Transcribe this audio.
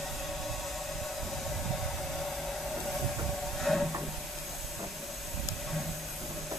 (no speech)